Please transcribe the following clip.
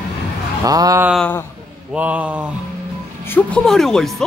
아, 와, 슈퍼마리오가 있어?